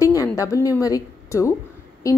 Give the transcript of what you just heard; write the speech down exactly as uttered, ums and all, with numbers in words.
And double numeric two.